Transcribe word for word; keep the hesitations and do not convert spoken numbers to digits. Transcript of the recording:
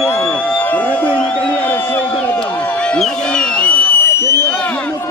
Рабы на галеры в свои города! На галеры! Вперед!